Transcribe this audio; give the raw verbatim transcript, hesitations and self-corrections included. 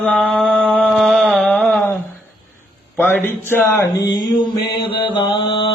படிச்சா நீயும் மேததான்.